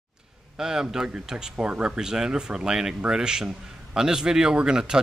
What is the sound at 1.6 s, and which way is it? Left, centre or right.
Speech, right.